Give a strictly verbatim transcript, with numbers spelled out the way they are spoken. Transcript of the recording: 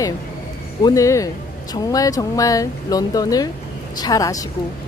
오늘 정말 정말 런던을 잘 아시고.